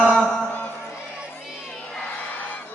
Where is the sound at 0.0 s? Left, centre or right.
Centre.